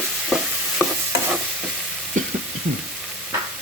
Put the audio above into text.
(no speech)